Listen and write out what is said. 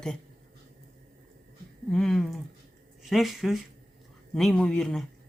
Це щось неймовірне.